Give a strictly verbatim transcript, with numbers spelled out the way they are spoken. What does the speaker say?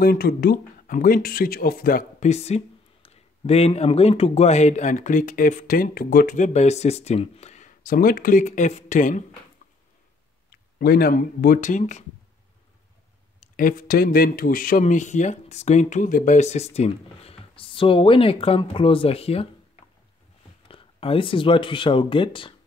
Going to do, I'm going to switch off the P C. Then I'm going to go ahead and click F ten to go to the BIOS system. So I'm going to click F ten when I'm booting. F ten, then to show me here, it's going to the BIOS system. So when I come closer here, uh, this is what we shall get.